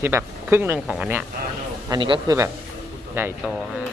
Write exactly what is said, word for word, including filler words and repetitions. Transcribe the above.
ที่แบบครึ่งหนึ่งของอันเนี้ย อันนี้ก็คือแบบใหญ่โตมาก